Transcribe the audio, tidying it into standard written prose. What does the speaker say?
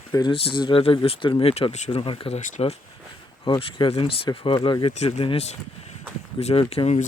Sizlere göstermeye çalışıyorum arkadaşlar. Hoş geldiniz, sefalar getirdiniz. Güzel ülkemin.